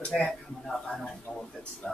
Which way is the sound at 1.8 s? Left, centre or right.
Centre.